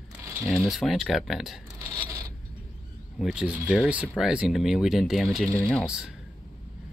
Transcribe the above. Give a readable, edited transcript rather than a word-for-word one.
And this flange got bent, which is very surprising to me. We didn't damage anything else.